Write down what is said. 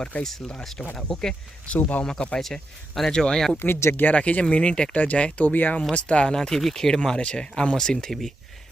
કહીશ લાસ્ટવાળા, ઓકે, શું ભાવમાં કપાય છે. અને જો અહીંયા ફૂટની જ જગ્યા રાખી છે, મિની ટ્રેક્ટર જાય તો બી આ મસ્ત આનાથી બી ખેડ મારે છે, આ મશીનથી બી.